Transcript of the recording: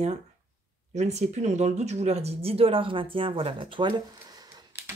Je ne sais plus, donc dans le doute, je vous le redis, 10,21 $, voilà la toile.